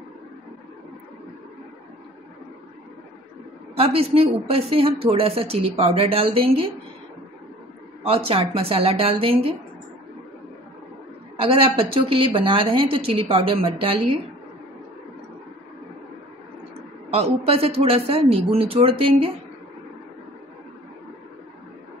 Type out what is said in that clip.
अब इसमें ऊपर से हम थोड़ा सा चिली पाउडर डाल देंगे और चाट मसाला डाल देंगे। अगर आप बच्चों के लिए बना रहे हैं तो चिली पाउडर मत डालिए। और ऊपर से थोड़ा सा नींबू निचोड़ देंगे।